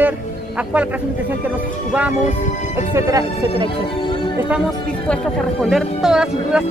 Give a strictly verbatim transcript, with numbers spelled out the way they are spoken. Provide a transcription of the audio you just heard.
A cuál clase de que nos subamos, etcétera, etcétera, etcétera. Estamos dispuestos a responder todas sus dudas.